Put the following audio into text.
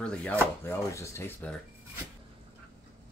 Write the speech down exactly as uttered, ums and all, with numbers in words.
The yellow. They always just taste better.